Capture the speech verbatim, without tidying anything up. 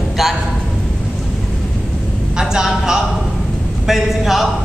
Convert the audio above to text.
กัน อาจารย์ครับ เป็นสิครับ